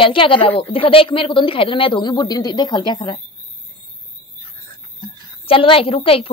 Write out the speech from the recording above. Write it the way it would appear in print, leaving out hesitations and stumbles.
क्या कर रहा है वो? दिखा, देख मेरे को तो दिखाई दे रहा, मैं तो होगी बुढ़ी, देख क्या कर रहा है। चल रहा है कि रुक एक।